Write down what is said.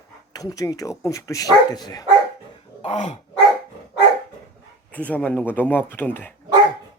통증이 조금씩 또 시작됐어요. 아, 주사 맞는 거 너무 아프던데.